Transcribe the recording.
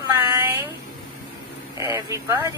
My everybody.